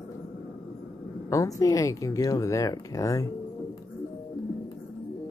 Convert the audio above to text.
I don't think I can get over there, can I?